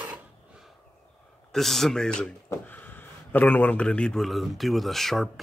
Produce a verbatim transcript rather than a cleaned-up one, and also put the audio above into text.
This is amazing. I don't know what I'm gonna need to do with a sharp.